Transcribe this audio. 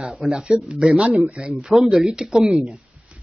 On a fait vraiment un front de lutte commune.